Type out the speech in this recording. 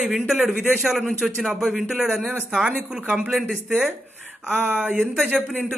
వింటలేడు, విదేశాల నుంచి వచ్చిన అబ్బాయి వింటలేడు అని స్థానికులు కంప్లైంట్ ఇస్తే ఎంత చెప్పిన.